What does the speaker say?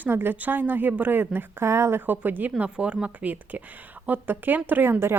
Для чайно-гібридних келихоподібна форма квітки. От таким трояндарям.